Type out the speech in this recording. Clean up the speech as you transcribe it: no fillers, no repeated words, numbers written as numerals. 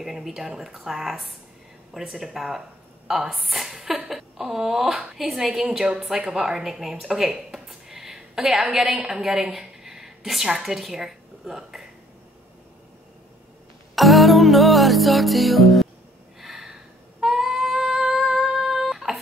You're gonna be done with class. What is it about us? Oh, he's making jokes like about our nicknames. Okay, I'm getting distracted here. Look. I don't know how to talk to you. I